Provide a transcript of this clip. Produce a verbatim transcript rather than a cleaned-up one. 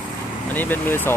อันนี้เป็นมือสอง